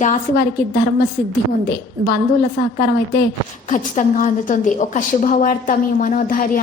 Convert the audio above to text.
రాశి వారికి ధర్మసిద్ధి ఉంది. బంధువుల సహకారం అయితే ఖచ్చితంగా అందుతుంది. ఒక శుభవార్త మీ మనోధైర్యాన్ని.